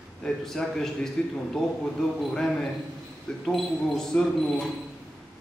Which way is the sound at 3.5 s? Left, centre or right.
Centre.